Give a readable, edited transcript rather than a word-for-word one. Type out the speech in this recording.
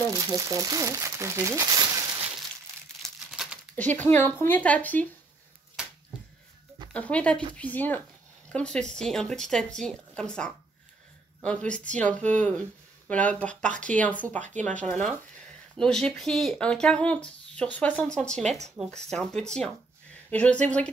Donc je m'en fous un peu, hein, je l'ai vu. J'ai pris un premier tapis. Un premier tapis de cuisine, comme ceci, un petit tapis, comme ça. Un peu style, un peu, voilà, par parquet, un faux parquet, machin, nana. Donc j'ai pris un 40 sur 60 cm, donc c'est un petit, hein. Et je sais, vous inquiétez.